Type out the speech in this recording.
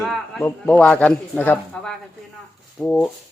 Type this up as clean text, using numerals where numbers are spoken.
บ่ว่ากันนะครับ เขาว่ากันซื้อเนาะ ผู้